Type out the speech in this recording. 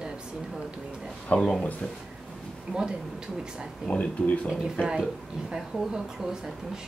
I've seen her doing that. How long was that? More than 2 weeks, I think. More than 2 weeks. And if I hold her close, I think.